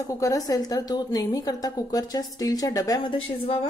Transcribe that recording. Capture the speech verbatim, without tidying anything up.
Cooker असेल तर तो नेहमी करता कुकरच्या स्टीलच्या डब्यामध्ये शिजवावा.